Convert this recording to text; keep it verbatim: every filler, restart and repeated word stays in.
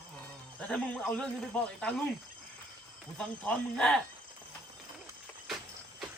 แต่ถ้ามึงเอาเรื่องนี้ไปบอกไอ้ตาลุง กูสั่งสอนมึงแน่